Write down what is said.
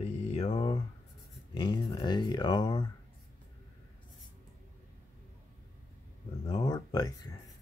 Bernar. Bernard Baker.